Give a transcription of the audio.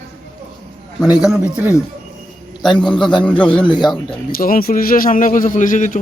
মানে এখানের ভিতরে তাইন পর্যন্ত তাইন যখন লইয়া ওইটার। তখন পুলিশের সামনে কইছে, পুলিশে কিছু।